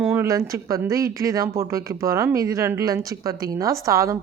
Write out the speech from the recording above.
3 லஞ்சுக்கு வந்து இட்லி தான் போட்டு வைக்க போகிறேன். மீதி 2 லஞ்சுக்கு பார்த்தீங்கன்னா சாதம்.